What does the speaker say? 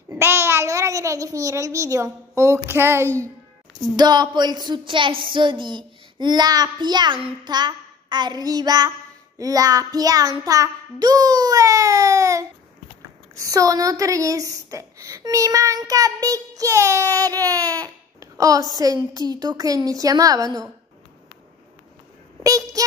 Beh, allora direi di finire il video. Ok. Dopo il successo di La Pianta, arriva La Pianta 2. Sono triste, mi manca Bicchiere. Ho sentito che mi chiamavano. Bicchiere.